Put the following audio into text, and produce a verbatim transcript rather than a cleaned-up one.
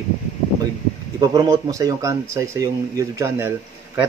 Mag, ipopromote mo sa iyong sa, sa iyong YouTube channel kahit.